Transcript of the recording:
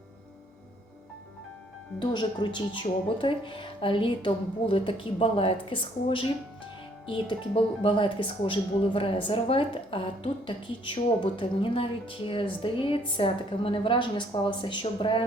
Дуже круті чоботи. Літом були такі балетки схожі. І такі балетки схожі були в Reserved, а тут такі чоботи. Мені навіть здається, таке в мене враження склалося, що бренд.